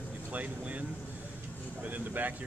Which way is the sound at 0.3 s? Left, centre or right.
Right.